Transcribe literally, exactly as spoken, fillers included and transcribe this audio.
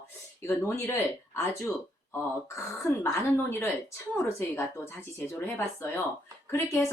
이거 노니를 아주 어, 큰 많은 노니를 층으로 저희가 또 다시 제조를 해봤어요. 그렇게 해서.